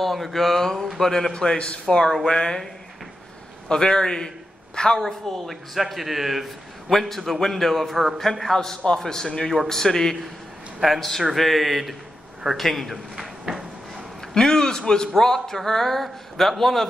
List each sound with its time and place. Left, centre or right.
0.0 s a man's voice: centre
1.3 s a man's voice: left
3.6 s speech: centre
5.0 s a man's voice: centre
10.8 s a man's voice: centre
13.1 s drawer open or close: centre
14.3 s speech: centre